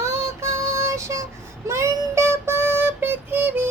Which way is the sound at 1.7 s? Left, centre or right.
Right.